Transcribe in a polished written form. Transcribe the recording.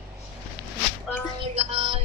Bye guys.